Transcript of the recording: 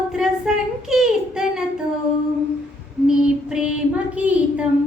సంకీర్తనతో నీ ప్రేమ గీతం.